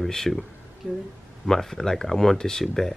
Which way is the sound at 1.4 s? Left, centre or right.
Centre.